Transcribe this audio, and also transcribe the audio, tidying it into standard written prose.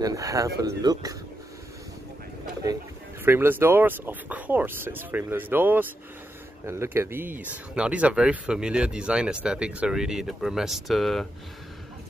And have a look. Okay, frameless doors, of course it's frameless doors. And look at these. Now these are very familiar design aesthetics already. The Burmester